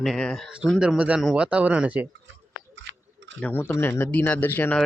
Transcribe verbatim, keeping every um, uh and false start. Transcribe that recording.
અને સુંદર મજાનું વાતાવરણ છે. અને હું તમને નદીના દર્શન.